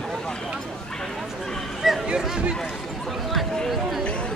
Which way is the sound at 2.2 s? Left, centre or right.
Centre.